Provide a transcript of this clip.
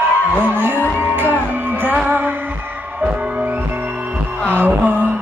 When you come down, I want.